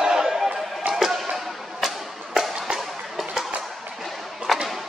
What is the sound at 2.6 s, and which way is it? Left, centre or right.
Music, centre.